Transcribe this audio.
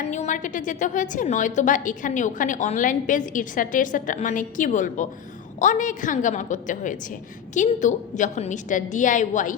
New মার্কেটে যেতে হয়েছে, নয়তো বা এখানে ওখানে অনলাইন পেজ ইটসাট্রা এটসাট্রা, মানে কি বলবো, অনেক হাঙ্গামা করতে হয়েছে। কিন্তু যখন মিস্টার DIY।